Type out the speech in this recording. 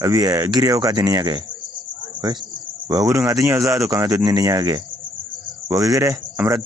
Abi giriya wakati ni nyage. Kwes. Wa gudu ngati nya zatu kanga tut ni nyage. Wagi gede amrat.